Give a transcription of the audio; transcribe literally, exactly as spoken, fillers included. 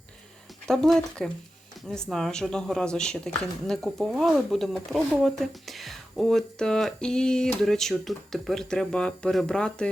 Таблетки. Не знаю, жодного разу ще такі не купували, будемо пробувати. От, е, і, до речі, тут тепер треба перебрати.